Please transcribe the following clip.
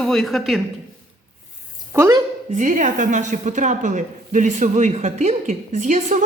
Хатинки. Коли звірята наші потрапили до лісової хатинки, з'ясували,